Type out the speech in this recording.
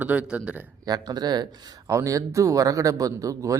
ಹೊಡೆದೋಯ್ತಂದರೆ, ಯಾಕಂದರೆ ಅವನು ಎದ್ದು ಹೊರಗಡೆ ಬಂದು ಗೋಲಿ.